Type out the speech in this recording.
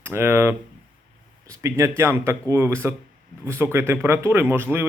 З підняттям такої високої температури можливий.